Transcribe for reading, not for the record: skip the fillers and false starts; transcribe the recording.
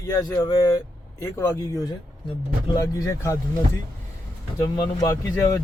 ગયા છે, હવે 1 વાગી ગયો છે ને ભૂખ લાગી છે, ખાધું નથી, જમવાનું બાકી છે હવે.